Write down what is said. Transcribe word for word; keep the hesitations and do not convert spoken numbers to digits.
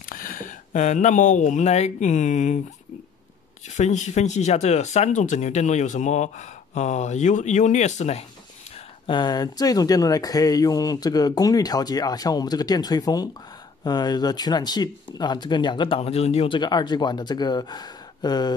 呃，那么我们来嗯分析分析一下这三种整流电路有什么呃优优劣势呢？呃，这种电路呢可以用这个功率调节啊，像我们这个电吹风，呃的取暖器啊，这个两个档呢就是利用这个二极管的这个呃。